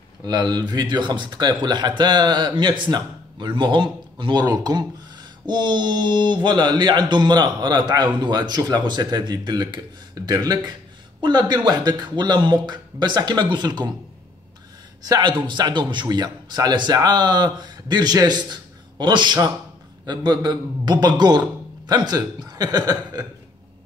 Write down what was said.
لا الفيديو 5 دقائق ولا حتى 100 سنة، المهم نورو لكم. و voilà، اللي عندهم مراة راه تعاونوها، تشوف la recette هذه دير لك ولا دير وحدك ولا أمك. بصح كيما قلت لكم ساعدهم، ساعدوهم شوية، ساعة على ساعة دير geste، رشها بوباكور، فهمت؟